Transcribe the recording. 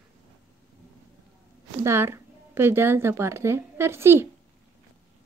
Dar, pe de altă parte, mersi!